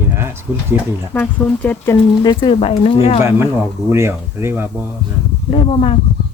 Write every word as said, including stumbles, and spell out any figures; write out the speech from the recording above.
นี่ละศูนย์เจ็ดนี่ละ มักศูนย์เจ็ดจนได้ซื้อใบหนึงแล้ว นี่บ้านมันออกดูแล้วก็เลยว่าบ่นั่น เลยบ่มัก